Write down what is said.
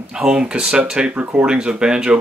Home cassette tape recordings of banjo.